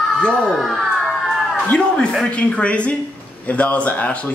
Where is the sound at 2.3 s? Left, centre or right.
Centre.